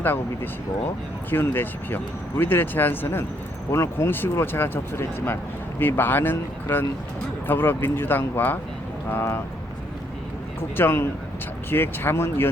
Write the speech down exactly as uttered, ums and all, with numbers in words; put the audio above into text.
다고 믿으시고 기운 내십시오. 우리들의 제안서는 오늘 공식으로 제가 접수를 했지만 이 많은 그런 더불어민주당과 어, 국정기획자문위원.